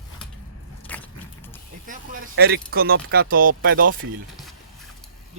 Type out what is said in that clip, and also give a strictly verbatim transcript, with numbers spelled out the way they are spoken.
Eryk Konopka to pedofil.